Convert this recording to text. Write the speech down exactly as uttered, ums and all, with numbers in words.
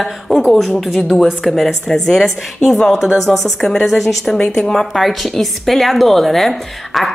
Um conjunto de duas câmeras traseiras. Em volta das nossas câmeras a gente também tem uma parte espelhadona, né?